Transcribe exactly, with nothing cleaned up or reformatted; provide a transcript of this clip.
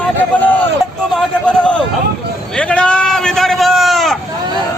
आगे बढ़ो, तुम आगे बढ़ो. वेगळा विदर्भ.